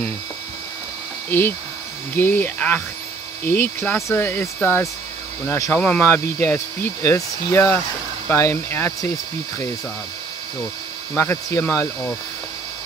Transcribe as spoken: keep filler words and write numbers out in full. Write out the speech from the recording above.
E G acht E-Klasse ist das. Und da schauen wir mal, wie der Speed ist hier beim R C Speed Racer. So, ich mache jetzt hier mal auf.